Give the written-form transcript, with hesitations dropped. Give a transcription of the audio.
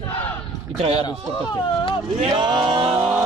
I tryharduj sportovce. Jo!